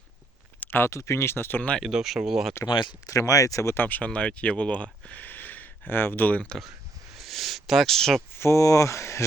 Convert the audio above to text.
Але тут північна сторона і довша волога тримається, бо там ще навіть є волога в долинках. Так що по